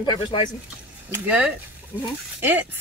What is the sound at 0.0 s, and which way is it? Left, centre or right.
Speech, left.